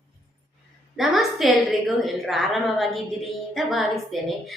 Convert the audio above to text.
ನಮಸ್ತೆ ಎಲ್ರಿಗೂ, ಎಲ್ಲರೂ ಆರಾಮವಾಗಿದ್ದೀರಿ ಅಂತ ಭಾವಿಸ್ತೇನೆ.